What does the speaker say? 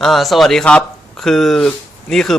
สวัสดีครับ คือนี่คือ